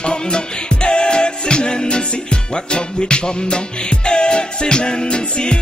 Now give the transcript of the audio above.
Come down, excellency. Watch how it come down, excellency.